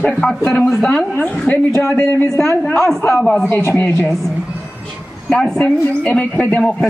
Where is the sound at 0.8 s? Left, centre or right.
Centre.